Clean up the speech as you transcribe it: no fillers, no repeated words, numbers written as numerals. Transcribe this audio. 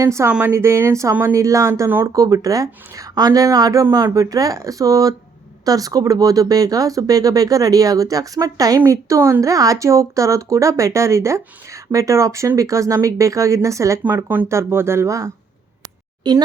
ಏನೇನು ಸಾಮಾನಿದೆ, ಏನೇನು ಸಾಮಾನು ಇಲ್ಲ ಅಂತ ನೋಡ್ಕೊಬಿಟ್ರೆ, ಆನ್ಲೈನ್ ಆರ್ಡ್ರ್ ಮಾಡಿಬಿಟ್ರೆ, ಸೊ ತರಿಸ್ಕೊಬಿಡ್ಬೋದು ಬೇಗ. ಸೊ ಬೇಗ ಬೇಗ ರೆಡಿ ಆಗುತ್ತೆ. ಅಕಸ್ಮಾತ್ ಟೈಮ್ ಇತ್ತು ಅಂದರೆ ಆಚೆ ಹೋಗಿ ತರೋದು ಕೂಡ ಬೆಟರ್ ಇದೆ, better option, because ನಮಗೆ ಬೇಕಾಗಿದ್ದನ್ನ ಸೆಲೆಕ್ಟ್ ಮಾಡ್ಕೊಂಡು ತರ್ಬೋದಲ್ವಾ. ಇನ್ನು.